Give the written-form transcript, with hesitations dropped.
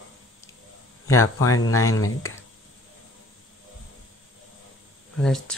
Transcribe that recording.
Yeah, 0.9 meg. Let's